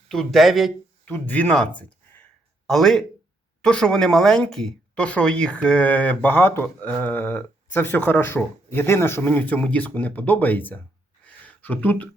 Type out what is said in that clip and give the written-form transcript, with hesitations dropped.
Тут 9, тут 12. Але то, що вони маленькі, то, що їх багато, це все хорошо. Єдине, що мені в цьому диску не подобається, що тут.